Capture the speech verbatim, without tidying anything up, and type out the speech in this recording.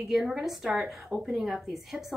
Again, we're gonna start opening up these hips.